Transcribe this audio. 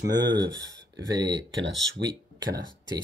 Smooth, very kind of sweet kind of taste.